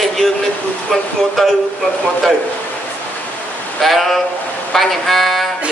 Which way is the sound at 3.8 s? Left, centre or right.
Centre.